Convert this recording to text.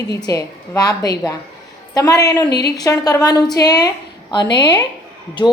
લીધી છે. વાહ ભાઈ વાહ! તમારે એનું નિરીક્ષણ કરવાનું છે અને જો.